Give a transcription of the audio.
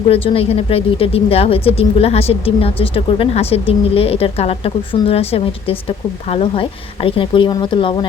জন্য এখানে প্রায় 2টা ডিম দেওয়া হয়েছে। ডিমগুলো হাঁসের ডিম নেওয়ার চেষ্টা করবেন। হাঁসের ডিম নিলে এটার কালারটা খুব সুন্দর আসে এবং এটার টেস্টটা খুব ভালো হয়। আর এখানে পরিমাণ মতো লবণ।